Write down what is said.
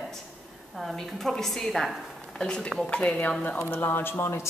You can probably see that a little bit more clearly on the large monitor.